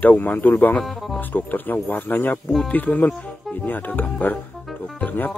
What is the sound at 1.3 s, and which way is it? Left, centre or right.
Speech, left.